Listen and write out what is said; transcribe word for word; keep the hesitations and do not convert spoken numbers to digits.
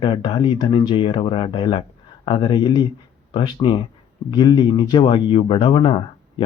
Daali ಧನಂಜಯರವರ dialogue. ಆದರೆ ಇಲ್ಲಿ ಪ್ರಶ್ನೆ, ಗಿಲ್ಲಿ ನಿಜವಾಗಿಯೂ ಬಡವನ?